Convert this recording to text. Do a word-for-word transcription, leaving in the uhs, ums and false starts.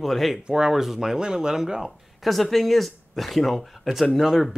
that, hey, four hours was my limit, let them go. 'Cause the thing is, you know, it's another